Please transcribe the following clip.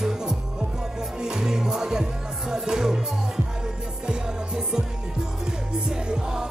Och bakom min rygg har jag hela Söderort. Här och det ska göra det som ingen. Säg.